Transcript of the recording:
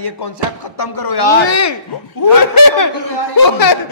ये कॉन्सेप्ट खत्म करो यार।